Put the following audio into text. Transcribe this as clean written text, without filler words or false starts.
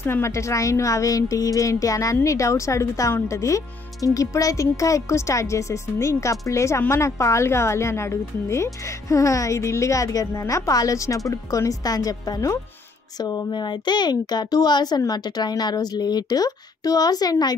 అనమాట ట్రైన్ అవేంటి ఇవేంటి అని అన్ని డౌట్స్ అడుగుతూ ఉంటుంది. ఇంక ఇప్పుడైతే ఇంకా ఎక్కువ స్టార్ట్ చేసేసింది. ఇంకా అప్పుడు లేచి అమ్మ నాకు పాలు కావాలి అని అడుగుతుంది. ఇది ఇల్లు కాదు కదా నాన్న, పాలు వచ్చినప్పుడు కొనిస్తా అని చెప్పాను. సో మేమైతే ఇంకా 2 అవర్స్ అనమాట ట్రైన్ ఆ రోజు లేట్. 2 అవర్స్ ఏంటి నాకు.